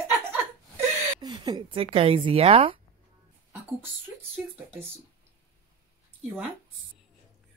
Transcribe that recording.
Take it easy, yeah? I cook sweet, sweet pepper soup. You want?